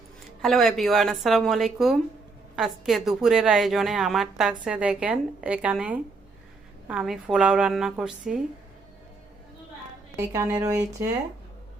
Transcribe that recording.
Hello everyone, আসসালামু আলাইকুম। আজকে দুপুরের আয়োজনে আমার থাকছে, দেখেন এখানে আমি পোলাও রান্না করছি। এখানে রয়েছে।